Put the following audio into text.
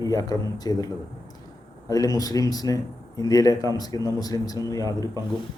ഈ അക്രമം ചെയ്തിട്ടുള്ളത്. അതിൽ മുസ്ലിംസിന്, ഇന്ത്യയിലെ താമസിക്കുന്ന മുസ്ലിംസിനൊന്നും യാതൊരു പങ്കും.